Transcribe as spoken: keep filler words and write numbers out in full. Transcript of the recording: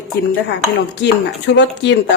กินเด้อค่ะ พี่น้องกินอ่ะชูรสกินแต่